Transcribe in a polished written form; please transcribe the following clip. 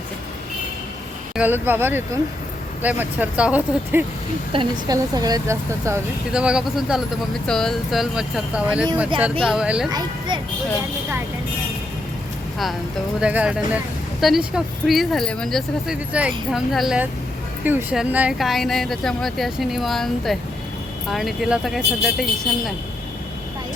निघालोत बाबा तिथून. लय मच्छर चावत होते. तनिष्काला सगळ्यात जास्त चावले. तिथं बघापासून चालत होतं, मम्मी चल चल, मच्छर चावायलेत, मच्छर चावायलेत. हां, तर उद्या गार्डन. तनिष्का फ्री झाले, म्हणजे असं कसं, तिच्या एक्झाम झाल्यात, ट्युशन नाही, काय नाही, त्याच्यामुळे ती अशी निवांत आहे आणि तिला आता काही सध्या टेन्शन नाही.